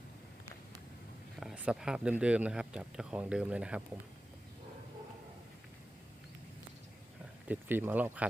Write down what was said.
สภาพเดิมๆนะครับจากเจ้าของเดิมเลยนะครับผม ติดฟิล์มมารอบคัน